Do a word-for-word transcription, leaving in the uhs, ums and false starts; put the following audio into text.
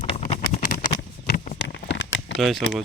જોઈ શકો.